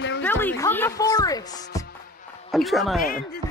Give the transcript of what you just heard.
Billy, come to forest. I'm trying to.